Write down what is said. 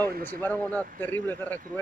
Y nos llevaron a una terrible guerra cruel.